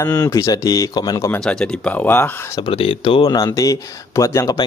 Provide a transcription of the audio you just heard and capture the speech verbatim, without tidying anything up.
Bisa di komen-komen saja di bawah seperti itu. Nanti buat yang kepengen.